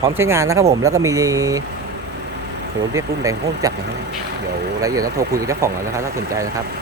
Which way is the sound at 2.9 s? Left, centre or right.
Centre.